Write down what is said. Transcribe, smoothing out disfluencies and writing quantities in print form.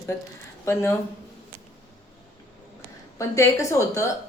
शकत. पण ते कसं होतं.